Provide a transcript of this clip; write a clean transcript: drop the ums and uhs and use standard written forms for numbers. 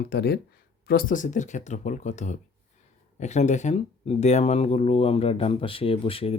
তারের প্রস্থচ্ছেদের ক্ষেত্রফল কত হবে? এখানে দেখেন, দেয়া মানগুলো আমরা ডান পাশে বসিয়ে।